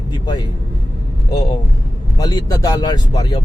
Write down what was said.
Hindi pa eh. Oo. Maliit na dollars, barya.